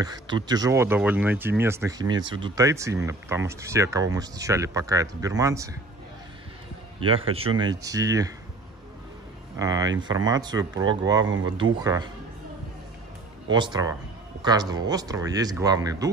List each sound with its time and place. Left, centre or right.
0.0 s speech: centre
7.0 s a man's voice: centre
9.6 s speech: centre
10.7 s speech: right
11.8 s speech: centre
13.5 s speech: centre